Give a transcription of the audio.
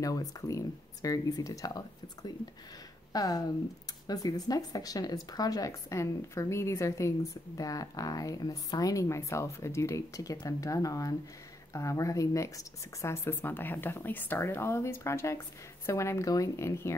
Know it's clean. It's very easy to tell if it's cleaned. Let's see, this next section is projects, and for me, these are things that I am assigning myself a due date to get them done on. We're having mixed success this month. I have definitely started all of these projects. So when I'm going in here,